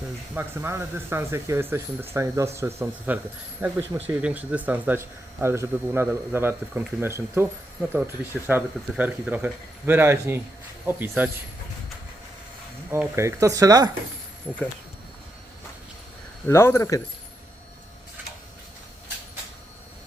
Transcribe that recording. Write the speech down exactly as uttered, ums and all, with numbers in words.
To jest maksymalny dystans, jakiego jesteśmy w stanie dostrzec tą cyferkę. Jakbyśmy chcieli większy dystans dać, ale żeby był nadal zawarty w Confirmation dwa, no to oczywiście trzeba by te cyferki trochę wyraźniej opisać. Ok, kto strzela? Łukasz. Load rakiety.